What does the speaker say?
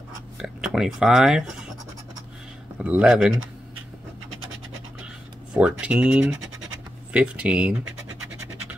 Got 25, 11, 14, 15,